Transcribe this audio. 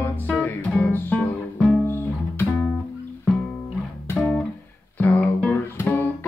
Save our souls. Towers will.